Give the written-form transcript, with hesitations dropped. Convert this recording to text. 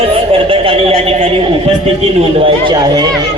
स्पर्धकांनी या ठिकाणी उपस्थिती नोंदवायची आहे.